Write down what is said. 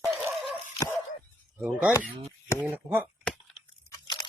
Ayun guys, yung nakuha.